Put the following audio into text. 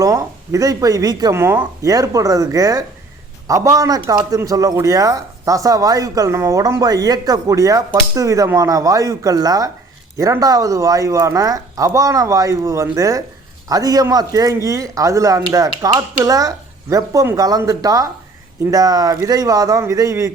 விதைப்பை வீக்கமும் ஏற்படுறதுக்கு அபான காற்றுன்னு சொல்லக்கூடிய தச வாயுக்கள், நம்ம உடம்பை இயக்கக்கூடிய 10 விதமான வாயுக்களில் இரண்டாவது வாயுவான அபான வாயு அதிகமாக தேங்கி அதில் அந்த காற்றுல வெப்பம் கலந்துட்டால் இந்த விதைவாதம், விதை.